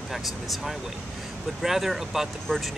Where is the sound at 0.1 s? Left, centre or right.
Centre.